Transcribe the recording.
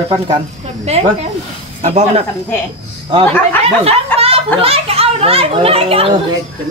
ປັນກັນ ເບິ່ງ ເບິ່ງນະ ເບິ່ງ ຜູ້ໃດກໍເອົາໄດ້ ຜູ້ໃດກໍເອົາ.